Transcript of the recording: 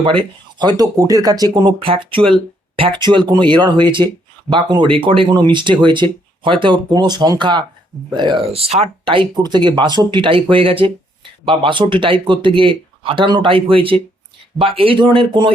পারে হয়তো কোর্টের কাছে কোনো ফ্যাকচুয়াল কোনো এরর হয়েছে বা কোনো রেকর্ডে কোনো মিস্টেক হয়েছে, হয়তো কোনো সংখ্যা 60 টাইপ করতে গিয়ে 62 টাইপ হয়ে গেছে, বা 62 টাইপ করতে গিয়ে 58 টাইপ হয়েছে, বা এই ধরনের কোনো।